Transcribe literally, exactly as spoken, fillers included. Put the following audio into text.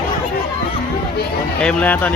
คนเต็มแล้วตอนนี้